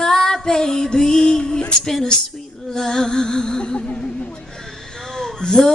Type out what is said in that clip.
Baby, it's been a sweet love.